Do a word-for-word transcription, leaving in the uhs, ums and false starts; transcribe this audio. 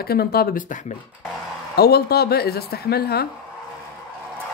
كم من طابة بيستحمل. أول طابة إذا استحملها.